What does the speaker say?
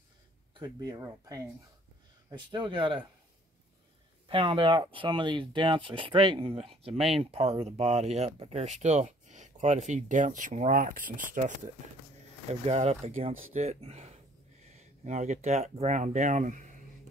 Could be a real pain. I still gotta pound out some of these dents. I straightened the main part of the body up, but there's still quite a few dents from rocks and stuff that have got up against it. And I'll get that ground down and